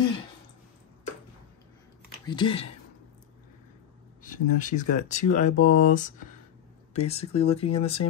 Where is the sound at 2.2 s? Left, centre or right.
Centre.